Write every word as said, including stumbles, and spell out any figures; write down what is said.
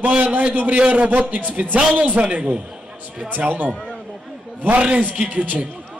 Моя най-добрия работник, специално за него. Специално. Варненски кючек.